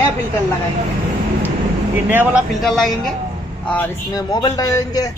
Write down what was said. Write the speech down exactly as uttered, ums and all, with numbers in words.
नया फिल्टर लगाएंगे, ये नया वाला फिल्टर लगाएंगे और इसमें मोबाइल डालेंगे।